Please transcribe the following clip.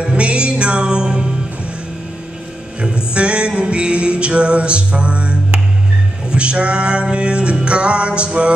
Me know everything will be just fine. I wish I knew that God's love.